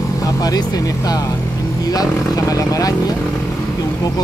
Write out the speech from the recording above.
Aparece en esta entidad que se llama La Maraña, que un poco